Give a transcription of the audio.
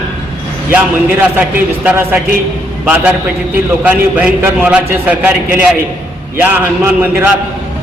या मंदिरासाठी विस्तारासाठी बाजारपेठेतील लोकांनी भयंकर मोलाचे सहकार्य केले आहे. या हनुमान मंदिरात.